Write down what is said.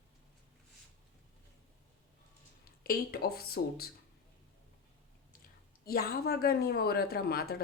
Eight of Swords. ಯಾವಾಗ ನೀವು ಅವ್ರ ಹತ್ರ ಮಾತಾಡೋದು.